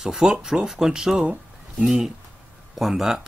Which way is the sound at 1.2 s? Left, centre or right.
Right.